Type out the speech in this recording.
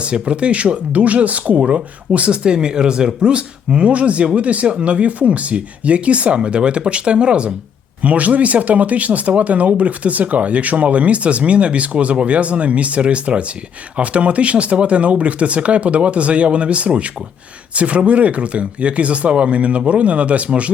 Про те, що дуже скоро у системі Резерв Плюс можуть з'явитися нові функції. Які саме? Давайте почитаємо разом. Можливість автоматично ставати на облік в ТЦК, якщо мала місце зміна військовозобов'язаного місця реєстрації. Автоматично ставати на облік в ТЦК і подавати заяву на відсрочку. Цифровий рекрутинг, який, за словами Міноборони, надасть можливість